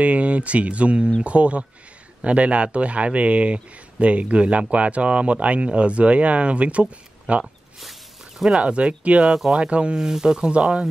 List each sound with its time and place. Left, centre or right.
0.0 s a man's voice: right
8.5 s speech: right
9.9 s speech: right